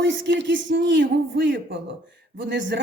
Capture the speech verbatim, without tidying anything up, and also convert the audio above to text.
Ой, скільки снігу випало! Вони зразу.